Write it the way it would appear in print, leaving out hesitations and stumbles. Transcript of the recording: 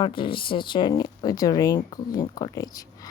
Delicious journey with the Rain Cooking Cottage.